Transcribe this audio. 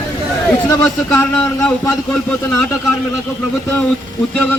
ఉచిత బస్సు కారణంగా ఉపాధి కోల్పోతున్న ఆటో కార్మికులకు ప్రభుత్వం ఉద్యోగం.